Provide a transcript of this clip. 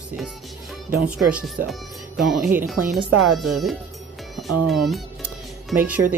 Sis. Don't stress yourself. Go ahead and clean the sides of it. Make sure that